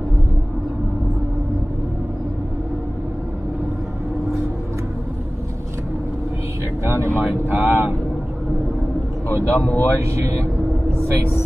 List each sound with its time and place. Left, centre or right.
7.2 s speech: right
9.5 s speech: left
9.8 s speech: right